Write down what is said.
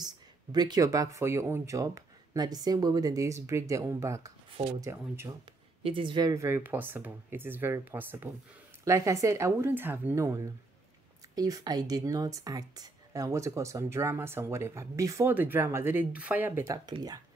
Break your back for your own job. Now the same way then they use break their own back for their own job. It is very, very possible. It is very possible. Like I said, I wouldn't have known if I did not act, what you call some dramas and whatever. Before the dramas, they fire better prayer.